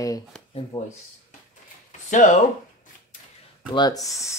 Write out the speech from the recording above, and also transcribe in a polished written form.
Invoice. So, let's